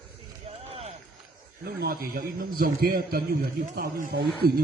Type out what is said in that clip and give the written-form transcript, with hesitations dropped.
Hnub no ces yog ib hnub zoo thiab cov nyuj yog nyuj txauj nyuj npau ib txwm nyuj.